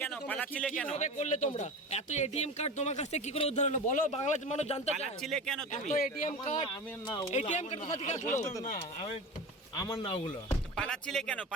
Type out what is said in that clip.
কেন? পালাচ্ছিলে কেন? কিভাবে করলে তোমরা? এত এটিএম কার্ড তোমার কাছ থেকে কি করে উদ্ধার হলো বলো, বাংলাদেশের মানুষ জানতে চায়। পালাচ্ছিলে কেন তুমি? এত ATM card, ATM card কোথা থেকে আসলো? না, আমার না ওগুলো। পালাচ্ছিলে কেন?